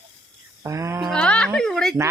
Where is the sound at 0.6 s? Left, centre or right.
Centre.